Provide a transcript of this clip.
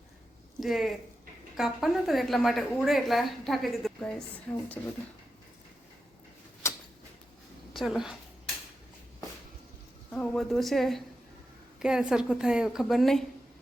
જે કાપવાનું હતું ને એટલા માટે ઉડે એટલા ઢાંકી દીધું. ગાઈસ, આવું છે બધું. ચલો, આવું બધું છે. ક્યારે સરખું થાય એ ખબર નહીં.